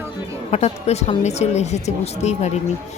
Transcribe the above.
হঠাৎ করে সামনে চলে এসেছে, বুঝতেই পারিনি।